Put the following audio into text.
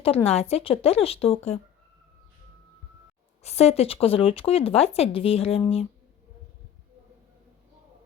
14, 4 штуки. Ситечко з ручкою 22 гривні.